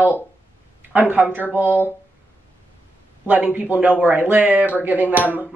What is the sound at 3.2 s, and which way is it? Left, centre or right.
Speech, right.